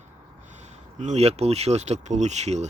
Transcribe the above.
Ну, як получилось, так получилось.